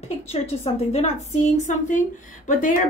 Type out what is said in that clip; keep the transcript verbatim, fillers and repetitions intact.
Picture to something. They're not seeing something, but they are.